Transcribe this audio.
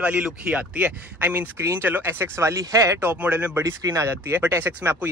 वाली लुक ही आती है। I mean screen चलो SX वाली है, टॉप मॉडल में बड़ी स्क्रीन आ जाती है, बट SX में आपको।